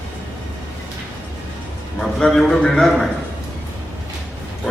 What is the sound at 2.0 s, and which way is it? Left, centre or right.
A man's voice, centre.